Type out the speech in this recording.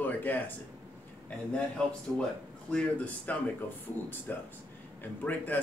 Acid. And that helps to what? Clear the stomach of foodstuffs and break that.